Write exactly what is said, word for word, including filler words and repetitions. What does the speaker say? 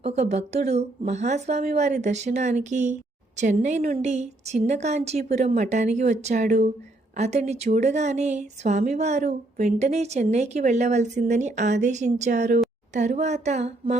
ఒక భక్తుడు మహాస్వామి వారి దర్శనానికి చెన్నై నుండి చిన్న కాంచీపురం మఠానికి వచ్చాడు. అతన్ని చూడగానే స్వామివారు వెంటనే చెన్నైకి వెళ్ళవలసిందని ఆదేశించారు. తరువాత మా.